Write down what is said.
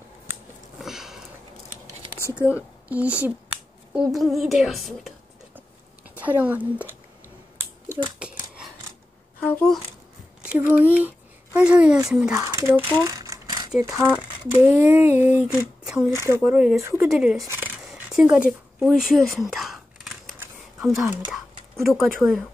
지금 25분이 되었습니다. 촬영하는데 이렇게 하고 지붕이 완성이 되었습니다. 이러고 이제 다 내일 이게 정식적으로 이게 소개드리겠습니다. 지금까지 오이슈였습니다. 감사합니다. 구독과 좋아요.